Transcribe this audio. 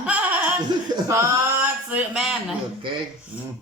Sot, sweet man. Okay.